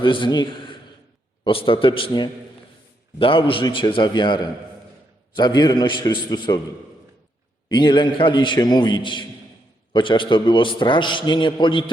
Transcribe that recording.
Z nich ostatecznie dał życie za wiarę, za wierność Chrystusowi. I nie lękali się mówić, chociaż to było strasznie niepolityczne.